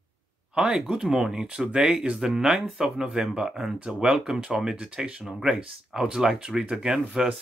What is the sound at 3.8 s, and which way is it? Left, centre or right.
Speech, right.